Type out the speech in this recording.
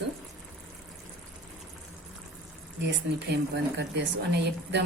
ગેસની ફ્લેમ બંધ કરી દેશું અને એકદમ.